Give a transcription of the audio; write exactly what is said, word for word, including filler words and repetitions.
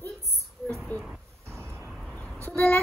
It's worth it. So the